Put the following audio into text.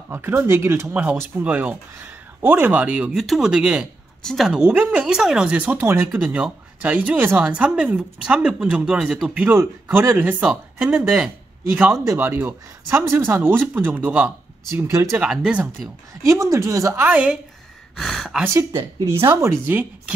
그런 얘기를 정말 하고 싶은 거예요. 올해 말이에요. 유튜버 되게 진짜 한 500명 이상이랑 이제 소통을 했거든요. 자, 이 중에서 한 300분 정도는 이제 또 비롤 거래를 했는데 이 가운데 말이에요. 30에서 한 50분 정도가 지금 결제가 안 된 상태예요. 이분들 중에서 아예 아쉽대. 2, 3월이지.